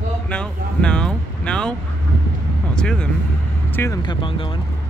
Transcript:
No, no, no. Oh, two of them. Two of them kept on going.